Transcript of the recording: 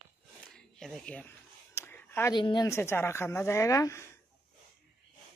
ये देखिए आज इंजन से चारा खांदा जाएगा।